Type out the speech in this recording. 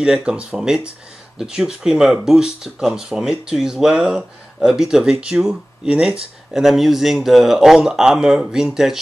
Delay comes from it. The Tube Screamer boost comes from it too as well. A bit of EQ in it, and I'm using the Hornhammer vintage